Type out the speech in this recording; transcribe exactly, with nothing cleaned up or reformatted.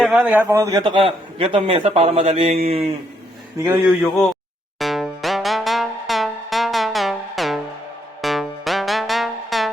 Kaya nga, naghanap ako ng ganito ka, ganito mesa para madaling hindi ka nayuyuko.